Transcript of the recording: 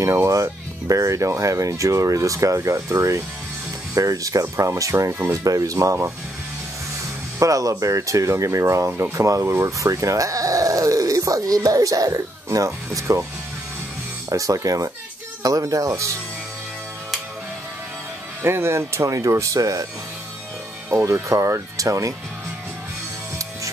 You know what? Barry don't have any jewelry. This guy's got three. Barry just got a promised ring from his baby's mama. But I love Barry too, don't get me wrong. Don't come out of the woodwork freaking out. Ah, you fucking Barry Sanders. No, it's cool. I just like Emmett. I live in Dallas. And then Tony Dorsett. Older card, Tony.